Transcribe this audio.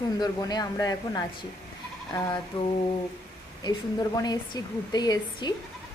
সুন্দরবনে আমরা এখন আছি। তো এই সুন্দরবনে এসছি, ঘুরতেই এসছি।